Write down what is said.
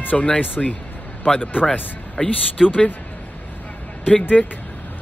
So nicely by the press. Are you stupid, pig dick?